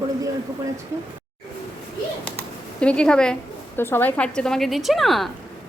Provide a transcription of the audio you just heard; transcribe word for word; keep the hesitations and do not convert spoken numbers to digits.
করে দিই অল্প করে আজকে। তুমি কি খাবে? তো সবাই খাচ্ছে, তোমাকে দিচ্ছি না।